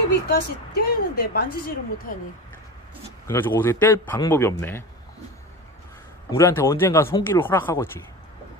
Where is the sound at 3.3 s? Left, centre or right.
Centre.